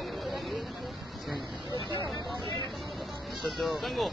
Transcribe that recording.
Senggo.